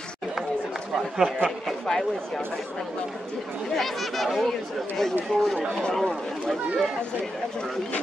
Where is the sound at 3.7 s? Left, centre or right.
Centre.